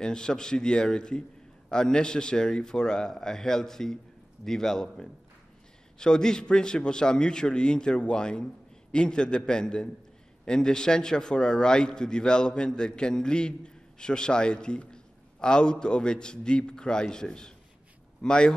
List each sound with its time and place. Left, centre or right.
0.0 s a man's voice: centre